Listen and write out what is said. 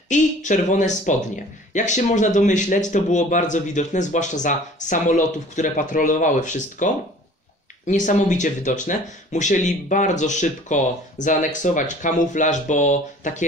I czerwone spodnie. Jak się można domyśleć, to było bardzo widoczne, zwłaszcza za samolotów, które patrolowały wszystko. Niesamowicie widoczne. Musieli bardzo szybko zaaneksować kamuflaż, bo takie